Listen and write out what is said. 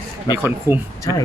มีคนคุม ใช่